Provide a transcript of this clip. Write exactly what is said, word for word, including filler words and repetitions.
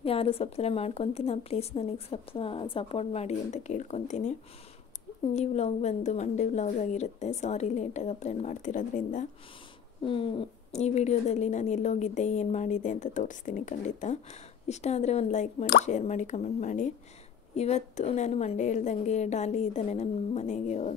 ಯಾರು subscribe ಮಾಡ್ಕೊತಿಲ್ಲ, please ನನಗೆ ಸಬ್ support ಮಾಡಿ ಅಂತ ಕೇಳ್ಕೊತೀನಿ. ಈ ವ್ಲಾಗ್ ಬಂದು ಮಂಡೇ ವ್ಲಾಗ್ ಆಗಿರುತ್ತೆ. ಸಾರಿ, ಲೇಟಾಗಿ ಅಪ್ಲೋಡ್ ಮಾಡ್ತಿರೋದ್ರಿಂದ. ಈ ವಿಡಿಯೋದಲ್ಲಿ ನಾನು ಎಲ್ಲೋಗಿದ್ದೆ, ಏನು ಮಾಡಿದೆ ಅಂತ ತೋರಿಸ್ತೀನಿ ಖಂಡಿತ. ಇಷ್ಟ ಆದರೆ ಒಂದು ಲೈಕ್ ಮಾಡಿ, ಶೇರ್ ಮಾಡಿ, ಕಮೆಂಟ್ ಮಾಡಿ. ಇವತ್ತು ನಾನು ಮಂಡೇ ಹೇಳ್ದಂಗೆ ಡಾಲಿ ಇದ್ದಾನೆ ನನ್ನ ಮನೆಗೆ.